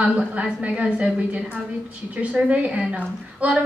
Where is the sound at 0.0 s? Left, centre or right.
Right.